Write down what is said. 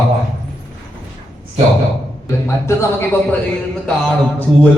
Stop. മറ്റത് നമുക്കിപ്പോ ഇരുന്ന് കാണും, ചൂവൽ.